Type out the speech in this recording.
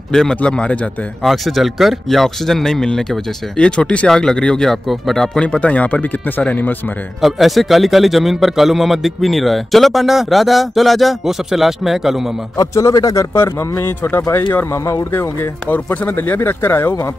बेमतलब मारे जाते हैं आग से जलकर या ऑक्सीजन नहीं मिलने की वजह से। ये छोटी सी आग लग रही होगी आपको, बट आपको नहीं पता यहाँ पर भी कितने सारे एनिमल्स मरे हैं। अब ऐसे काली काली जमीन पर कालू मामा दिख भी नहीं रहा है। चलो पांडा, राधा चलो आजा, वो सबसे लास्ट में है कालू मामा। अब चलो बेटा घर पर, मम्मी, छोटा भाई और मामा उठ गए होंगे और ऊपर से मैं दलिया भी रख कर आया हूँ वहाँ।